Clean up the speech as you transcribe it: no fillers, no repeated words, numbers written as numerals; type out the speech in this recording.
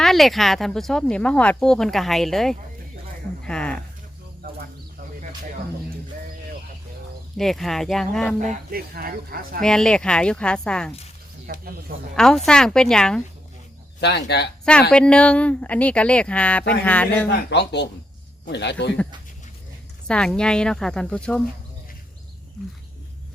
เลขหาท่านผู้ชมนี่มาหอดปูเพิ่นก็ให้เลยหาเลขหาอย่างงามเลย เลขหายุขาสร้าง แม่นเลขหาอยู่ขาสร้าง ครับท่านผู้ชม เอาสร้างเป็นหยัง สร้างกะ สร้างเป็นหนึ่งอันนี้ก็เลขหาเป็นหาหนึ่ง สร้างสองตัวพุ่นไม่หลายตัวอยู่ สร้างใหญ่เนาะค่ะท่านผู้ชม